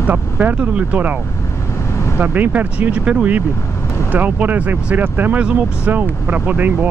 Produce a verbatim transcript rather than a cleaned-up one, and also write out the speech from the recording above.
Tá perto do litoral, tá bem pertinho de Peruíbe. Então, por exemplo, seria até mais uma opção para poder ir embora.